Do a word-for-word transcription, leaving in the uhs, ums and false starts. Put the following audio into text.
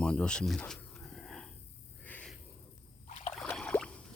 안 좋습니다.